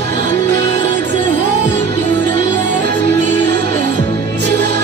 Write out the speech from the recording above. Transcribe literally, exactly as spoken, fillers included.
I needed to hate you to love me, yeah.